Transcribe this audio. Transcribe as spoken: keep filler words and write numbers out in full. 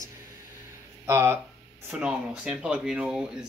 Uh, phenomenal. San Pellegrino is.